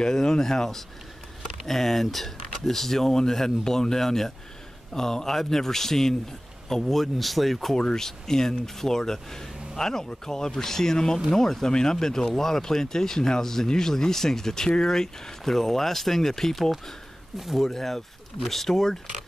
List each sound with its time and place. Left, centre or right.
0.0 s speech: centre
7.7 s speech: centre
17.6 s speech: centre